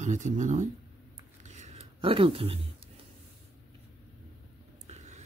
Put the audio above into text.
المنوي. رقم 8.